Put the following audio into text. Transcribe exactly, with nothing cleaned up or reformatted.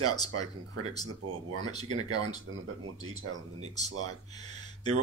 Outspoken critics of the Boer War. I'm actually going to go into them in a bit more detail in the next slide. There were